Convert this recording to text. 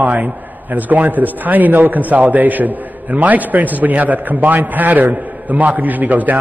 And it's going into this tiny nodal consolidation. And my experience is when you have that combined pattern, the market usually goes down.